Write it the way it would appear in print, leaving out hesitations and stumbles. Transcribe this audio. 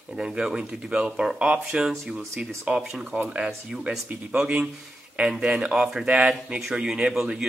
And then go into developer options. You will see this option called as USB debugging. And then after that, make sure you enable the